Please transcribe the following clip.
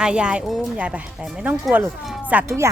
ยายอุ้มยายไปไปไม่ต้องกลัวลูกสัตว์ทุกอย่าง